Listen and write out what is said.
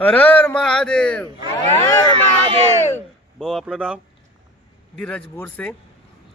हर हर महादेव, हर हर महादेव. भाऊ, आपलं नाव? धीरज बोरसे.